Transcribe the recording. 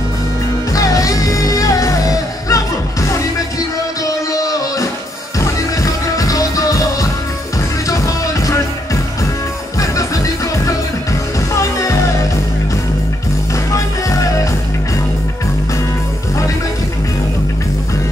Hey, yeah. Love, money make you go road. Money make a girl go down. We jump on trend. Better say the cup down. Money, money, money make it.